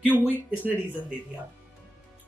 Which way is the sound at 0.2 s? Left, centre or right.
Right.